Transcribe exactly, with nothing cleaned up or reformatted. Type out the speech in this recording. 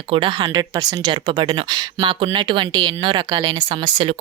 కూడా hundred percent జరపబడును. మాకున్నటువంటి ఎన్నో రకాలైన సమస్యలు.